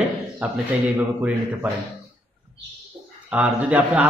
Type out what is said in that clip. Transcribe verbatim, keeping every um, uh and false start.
আপনি চাইলে এইভাবে করে নিতে পারেন। আর যদি আপনি